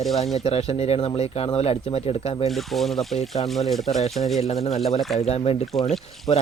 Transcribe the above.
വാങ്ങി വെച്ച റേഷൻ അരിയാണ് നമ്മൾ ഈ കാണുന്ന പോലെ അടിച്ചു മാറ്റി എടുക്കാൻ വേണ്ടി പോകുന്നത്. അപ്പോൾ ഈ കാണുന്ന പോലെ എടുത്ത റേഷൻ അരി എല്ലാം തന്നെ നല്ലപോലെ കഴുകാൻ വേണ്ടി പോവാണ്. ഇപ്പോൾ ഒരു